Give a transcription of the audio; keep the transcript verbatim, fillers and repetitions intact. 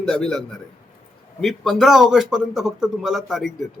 द्यावी लागणार आहे. मी पंधरा ऑगस्ट पर्यंत फक्त तुम्हाला तारीख देतो.